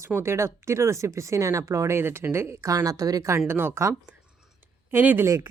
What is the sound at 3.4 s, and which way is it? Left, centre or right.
Speech, right.